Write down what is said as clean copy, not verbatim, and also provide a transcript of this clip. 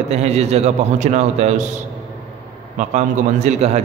कहते हैं जिस जगह पहुंचना होता है उस मकाम को मंजिल कहा।